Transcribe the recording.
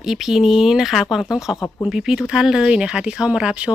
EP นี้นะคะ กวางต้องขอขอบคุณพี่ๆทุกท่านเลยนะคะ ที่เข้ามารับช